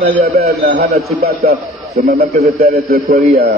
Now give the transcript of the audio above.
اليابان هانا تشيباتا، ثم المركز الثالث كوريا.